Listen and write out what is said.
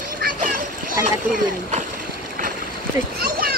Tak nak turun.